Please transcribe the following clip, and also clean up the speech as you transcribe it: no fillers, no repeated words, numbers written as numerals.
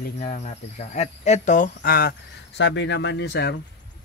Na lang natin siya. At eto, sabi naman ni sir,